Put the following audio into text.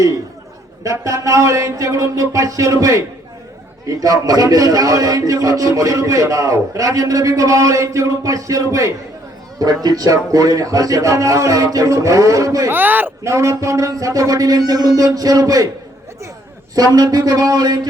दत्ता नावळे यांच्याकडून 500 रुपये. एका महिलेचं संतोष आवळे यांच्याकडून 200 रुपये. नाव. राजेंद्र भिको बावळे यांच्याकडून 500 रुपये. प्रतीक्षा कोळे आणि हर्षदा प्रतीक्षा आवळे यांच्याकडून 500 रुपये. नवनाथ पांडुरंग सातव पाटील यांच्याकडून 200 रुपये. सोमनाथ भिको बावळे यांच्या.